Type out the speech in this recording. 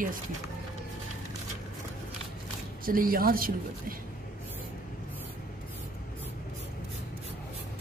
इसकी। चलिए यहाँ से शुरू करते हैं।